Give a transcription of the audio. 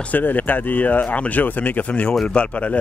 اللي قاعد عامل جو ثميكا، فهمني، هو ال barre parallèle.